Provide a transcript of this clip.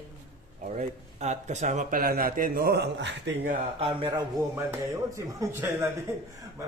Alright. At kasama pala natin, no, ang ating camera woman ngayon, si Ma'am Jenna din.